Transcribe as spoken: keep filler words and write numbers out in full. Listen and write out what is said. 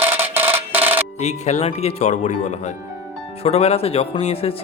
এই খেলনাটিকে চড়বড়ি বলা হয়। ছোটোবেলাতে যখনই এসেছি।